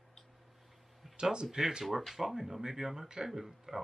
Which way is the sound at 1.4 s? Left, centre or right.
Centre.